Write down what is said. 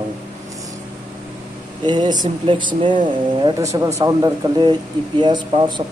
ये सिम्प्लेक्स में एड्रेसेबल साउंडर के लिए EPS power.